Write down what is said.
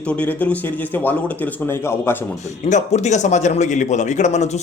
తోటి రైతులకు షేర్ చేస్తే వాళ్ళు కూడా తెలుసుకునే అవకాశం ఉంటుంది. ఇంకా పూర్తిగా సమాచారంలోకి వెళ్ళిపోదాం. ఇక్కడ మనం.